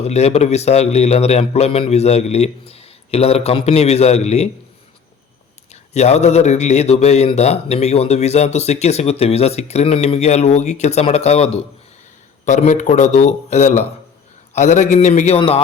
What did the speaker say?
Labour visa ಆಗಲಿ, ಇಲ್ಲಾಂದರೆ employment visa ಆಗಲಿ, ಇಲ್ಲಾಂದರೆ ಕಂಪ್ನಿ ವೀಸಾ ಆಗಲಿ, ಯಾವುದಾದ್ರೂ ಇರಲಿ, ದುಬೈಯಿಂದ ನಿಮಗೆ ಒಂದು ವೀಸಾ ಅಂತೂ ಸಿಕ್ಕೇ ಸಿಗುತ್ತೆ. ವೀಸಾ ಸಿಕ್ಕರೆ ನಿಮಗೆ ಅಲ್ಲಿ ಹೋಗಿ ಕೆಲಸ ಮಾಡೋಕ್ಕಾಗೋದು, ಪರ್ಮಿಟ್ ಕೊಡೋದು ಇದೆಲ್ಲ. ಅದರಾಗಿ ನಿಮಗೆ ಒಂದು.